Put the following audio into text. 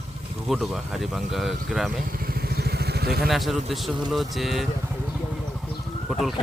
ঘুঘুডোবা হাড়িভাঙ্গা গ্রামে। তো এখানে আসার উদ্দেশ্য হলো যে পটল।